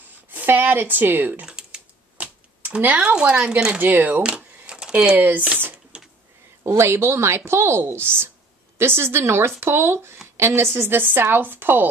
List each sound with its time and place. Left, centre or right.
0.3 s speech: right
1.4 s typing: centre
3.0 s speech: right
3.8 s speech: right
4.2 s a sound: centre
5.1 s speech: right
6.6 s speech: right